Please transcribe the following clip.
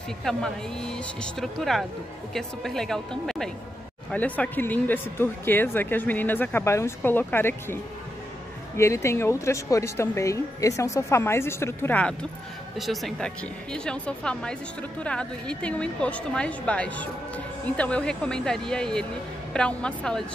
Fica mais estruturado, o que é super legal também. Olha só que lindo esse turquesa que as meninas acabaram de colocar aqui. E ele tem outras cores também. Esse é um sofá mais estruturado. Deixa eu sentar aqui. E já é um sofá mais estruturado e tem um encosto mais baixo. Então eu recomendaria ele para uma sala de